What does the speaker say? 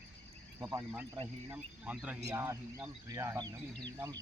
చెప్పండి. మంత్రహీనం, మంత్రహీనం, క్రియాహీనం, క్రియాహీనం, భక్తిహీనం.